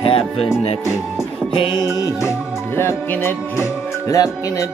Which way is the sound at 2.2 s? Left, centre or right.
Left.